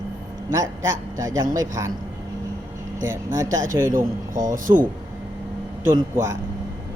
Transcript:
นะจ๊ะจะยังไม่ผ่าน แต่นะจ๊ะเชยลงขอสู้ จนกว่า